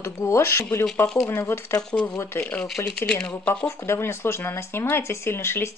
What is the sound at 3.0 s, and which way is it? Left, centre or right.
Speech, centre.